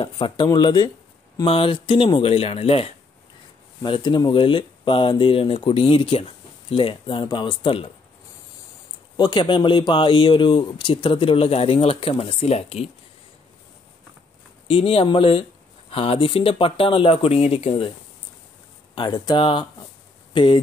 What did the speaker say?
പട്ടമുള്ളത് മരത്തിന് മുകളിലാണ് അല്ലേ? മരത്തിന് മുകളിൽ എന്ത് ചെയ്യാണ്? കുടുങ്ങിയിരിക്കുകയാണ് അല്ലേ? അതാണ് ഇപ്പോൾ അവസ്ഥ ഉള്ളത്. ഓക്കെ, അപ്പം നമ്മൾ ഈ ഒരു ചിത്രത്തിലുള്ള കാര്യങ്ങളൊക്കെ മനസ്സിലാക്കി. ഇനി നമ്മൾ ഹാദിഫിന്റെ പട്ടാണല്ലോ കുടുങ്ങിയിരിക്കുന്നത്. അടുത്ത പേജ്.